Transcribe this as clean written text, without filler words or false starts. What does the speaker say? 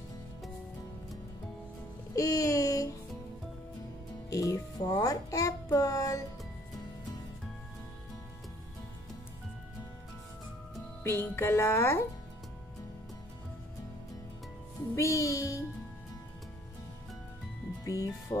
A. A for apple. Pink color. B. B for